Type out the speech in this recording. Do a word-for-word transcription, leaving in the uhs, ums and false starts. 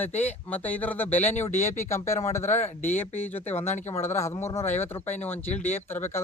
ಐತಿ. ಮತ್ತೆ ಇದ್ರದ್ದು ಬೆಲೆ ನೀವು D A P compare ಮಾಡಿದ್ರೆ, D A P ಜೊತೆ ಹೊಂದಾಣಿಕೆ ಮಾಡಿದ್ರೆ ಹದಿಮೂರು ನೂರ ಐವತ್ತು ರೂಪಾಯಿ ನೀವು ಒಂದು ಚೀಲ D A P ತರಬೇಕಾದ್ರೆ.